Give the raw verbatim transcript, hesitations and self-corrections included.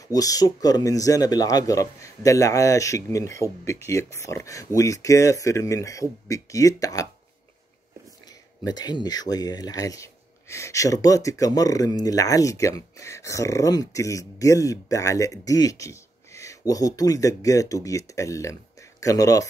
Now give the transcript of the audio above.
والسكر من زنب العجرب. ده العاشق من حبك يكفر، والكافر من حبك يتعب. ما تحن شوية يا العالية، شرباتك مر من العلجم، خرمت القلب على ايديكي وهو طول دقاته بيتألم. كان رافع.